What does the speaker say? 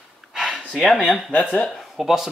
So yeah, man, that's it. We'll bust some